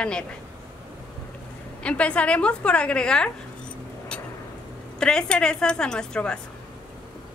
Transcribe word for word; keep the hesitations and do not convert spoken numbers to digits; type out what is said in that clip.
Canela. Empezaremos por agregar tres cerezas a nuestro vaso.